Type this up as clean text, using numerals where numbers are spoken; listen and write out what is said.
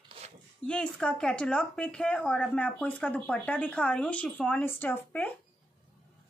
ये इसका catalogue pick है और अब मैं आपको इसका दुपट्टा दिखा रही हूँ शिफॉन स्टफ पे।